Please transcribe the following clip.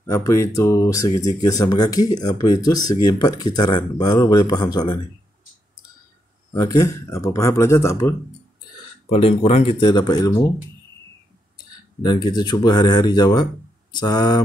Apa itu segitiga sama kaki, apa itu segi empat kitaran. Baru boleh faham soalan ni. Okey, apa faham pelajar tak apa. Paling kurang kita dapat ilmu dan kita cuba hari-hari jawab.